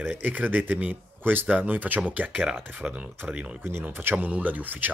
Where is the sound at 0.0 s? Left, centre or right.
Right.